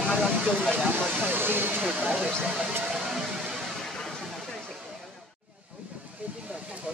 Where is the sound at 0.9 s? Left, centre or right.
Right.